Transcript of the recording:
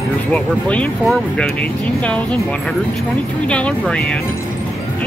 Here's what we're playing for. We've got an $18,123 grand.